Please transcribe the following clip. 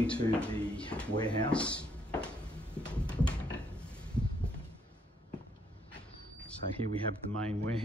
Into the warehouse. So here we have the main warehouse.